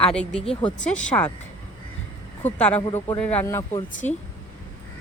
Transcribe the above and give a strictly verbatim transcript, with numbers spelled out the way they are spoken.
আরেকদিকে হচ্ছে শাক। খুব তাড়াহুড়ো করে রান্না করছি।